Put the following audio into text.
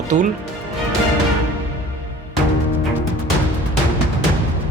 Atul.